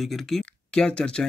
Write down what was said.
लेकर के क्या चर्चाएं।